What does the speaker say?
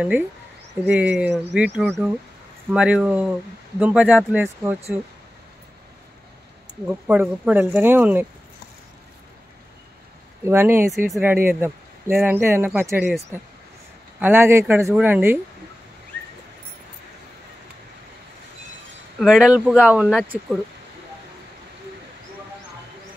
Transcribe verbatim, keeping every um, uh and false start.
అండి. ఇది బీట్రూటు మరియు దుంప జాతులు వేసుకోవచ్చు. గుప్పడు గుప్పడు వెళ్తూనే ఉన్నాయి. ఇవన్నీ సీడ్స్ రెడీ చేద్దాం, లేదంటే ఏదైనా పచ్చడి చేస్తా. అలాగే ఇక్కడ చూడండి, వెడల్పుగా ఉన్న చిక్కుడు.